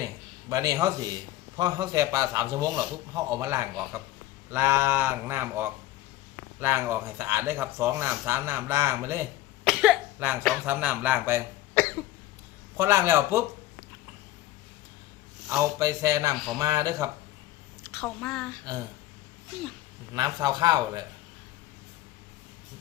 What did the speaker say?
บัดนี้เฮาสิพอเฮาแช่ปลา3 ชั่วโมงแล้วปุ๊บเฮาเอามาล้างออกครับล้างน้ำออก ล้างออกให้สะอาดเลยครับสองน้ำสามน้ำล้างไปเลย ล้างสองสามน้ำล้างไป พอล้างแล้วปุ๊บ เอาไปแช่น้ำเขามาด้วยครับ เขามา เออ นี่หยัง น้ำซาวข้าวเลย